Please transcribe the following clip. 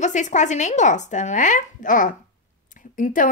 Vocês quase nem gostam, né? Ó, então.